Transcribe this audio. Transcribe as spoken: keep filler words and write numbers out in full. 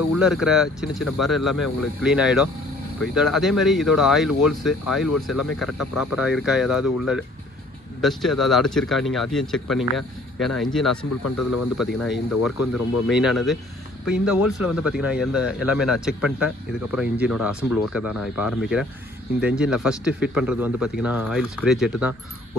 உள்ளே இருக்கிற சின்ன சின்ன பர் எல்லாமே உங்களுக்கு க்ளீன் ஆகிடும். இப்போ இதோட அதேமாதிரி இதோட oil holes oil holes எல்லாமே கரெக்டாக ப்ராப்பராக இருக்கா, ஏதாவது உள்ள டஸ்ட்டு ஏதாவது அடைச்சிருக்கா, நீங்கள் அதையும் செக் பண்ணிங்க. ஏன்னா இன்ஜின் அசம்பிள் பண்ணுறதுல வந்து பார்த்திங்கன்னா இந்த ஒர்க் வந்து ரொம்ப மெயினானது. இப்போ இந்த ஹோல்ஸில் வந்து பார்த்திங்கன்னா எந்த எல்லாமே நான் செக் பண்ணிட்டேன். இதுக்கப்புறம் இன்ஜினோட அசம்பிள் ஒர்க்கை தான் நான் இப்போ ஆரம்பிக்கிறேன். இந்த இன்ஜினில் ஃபஸ்ட்டு ஃபிட் பண்ணுறது வந்து பார்த்திங்கன்னா oil spray jet தான்.